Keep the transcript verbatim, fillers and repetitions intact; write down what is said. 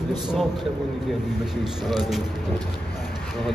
Le centre اللي عندهم باش يوسعوا هذا.